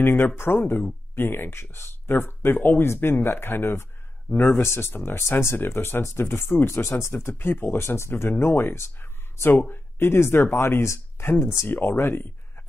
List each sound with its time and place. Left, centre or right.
0.0 s speech: left
4.3 s speech: left
4.6 s speech: left